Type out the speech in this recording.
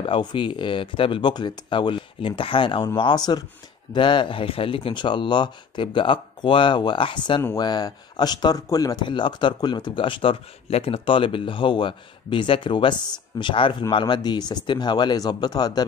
أو في كتاب ال booklet أو الامتحان أو المعاصر، ده هيخليك ان شاء الله تبقى أقوى وأحسن واشطر. كل ما تحل أكتر كل ما تبقى اشطر. لكن الطالب اللي هو بيذاكر وبس مش عارف المعلومات دي يسيستمها ولا يظبطها، ده.